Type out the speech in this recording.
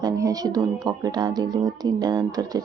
आणि अशी दोन पॉकेट आलेली होती. त्यानंतर.